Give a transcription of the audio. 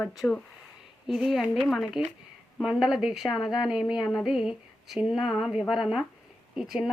ఇది అండి మనకి మండల దీక్ష అనగానేమి అన్నది చిన్న వివరణ. ఈ చిన్న.